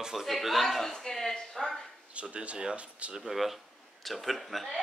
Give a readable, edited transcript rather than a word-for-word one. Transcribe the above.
Har fået købt lidt ind her. Så det er til i aften, så det bliver godt til at pynte med.